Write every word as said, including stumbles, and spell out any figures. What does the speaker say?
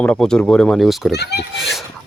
আমরা প্রচুর পরিমাণ ইউজ করে থাকি।